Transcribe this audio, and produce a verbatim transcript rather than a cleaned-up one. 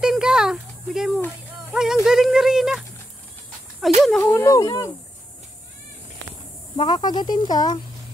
Tin ka. Bigay mo. Ay, ang galing ni Rina. Ayun, nahulog. Baka kagatin ka.